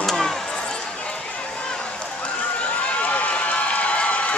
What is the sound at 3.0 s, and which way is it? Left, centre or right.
Run, left.